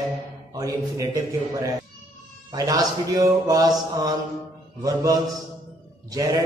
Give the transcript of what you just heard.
और ये इन्फिनेटिव के ऊपर है। My last video was on verbals, gerund.